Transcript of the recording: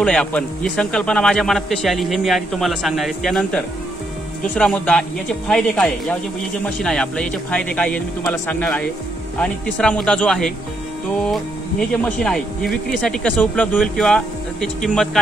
आपण ही संकल्पना माझ्या मनात कशी आली हे मी आधी तुम्हाला सांगणार आहे. त्यानंतर दुसरा मुद्दा, याचे फायदे काय आहे, हे जे मशीन आहे आपलं याचे फायदे काय आहे हे मी तुम्हाला सांगणार आहे. आणि तिसरा मुद्दा जो आहे तो हे जे मशीन आहे हे विक्रीसाठी कसं उपलब्ध होईल किंवा त्याची किंमत काय.